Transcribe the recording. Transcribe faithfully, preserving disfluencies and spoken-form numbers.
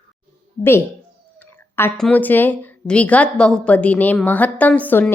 બે. આઠમું છે, દ્વિઘાત બહુપદીને મહત્તમ શૂન્ય.